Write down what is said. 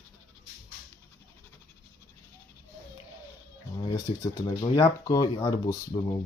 No, jest tych cytrynek. No jabłko i arbuz by mógł.